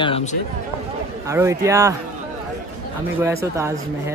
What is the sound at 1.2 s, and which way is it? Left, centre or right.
Speech, centre.